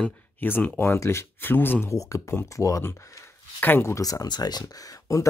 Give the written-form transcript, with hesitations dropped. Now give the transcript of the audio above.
Hier sind ordentlich Flusen hochgepumpt worden. Kein gutes Anzeichen. Und